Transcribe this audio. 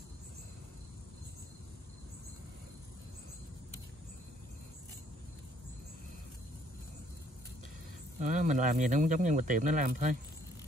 Đó, mình làm gì nó cũng giống như mà tiệm nó làm thôi.